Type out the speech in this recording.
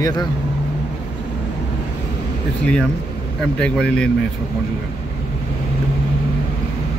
था, इसलिए हम एमटेक वाली लेन में इस वक्त मौजूद हैं।